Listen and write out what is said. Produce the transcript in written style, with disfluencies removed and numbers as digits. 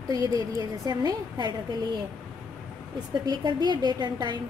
तो ये दे दिए जैसे हमने हेडर के लिए, इस पर क्लिक कर दिया, date and time.